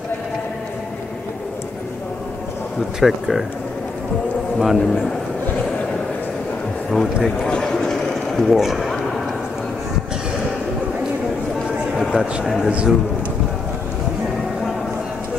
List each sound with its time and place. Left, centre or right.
3.0 s speech: centre
4.6 s speech: centre
7.4 s a sound: centre
8.5 s speech: centre
11.9 s a sound: centre
12.6 s a man's voice: centre